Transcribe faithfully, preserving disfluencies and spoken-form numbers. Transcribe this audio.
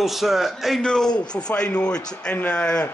één nul voor Feyenoord en... Uh,